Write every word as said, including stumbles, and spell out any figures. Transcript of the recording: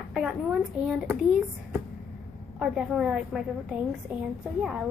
I got new ones, and these are definitely like my favorite things, and so yeah.